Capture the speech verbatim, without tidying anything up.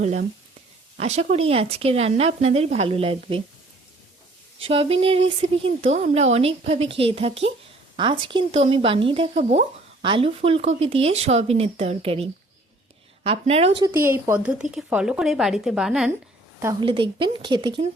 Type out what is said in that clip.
হলাম। আশা করি আজকের রান্না আপনাদের ভালো লাগবে। সয়াবিনের রেসিপি কিন্তু আমরা অনেকভাবে খেয়ে থাকি। আজ কিন্তু আমি বানিয়ে দেখাবো আলু ফুলকপি দিয়ে সয়াবিনের তরকারি। আপনারাও যদি এই পদ্ধতিকে ফলো করে বাড়িতে বানান, তাহলে দেখবেন খেতে কিন্তু।